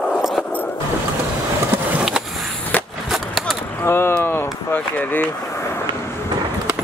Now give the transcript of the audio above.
Oh, fuck yeah, dude.